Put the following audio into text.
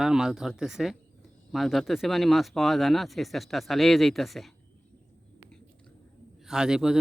মাছ ধরতেছে, মাছ ধরতেছে মানে মাছ পাওয়া যায় না, সে চেষ্টা চালিয়ে যাইতেছে। আজ এই পর্যন্ত।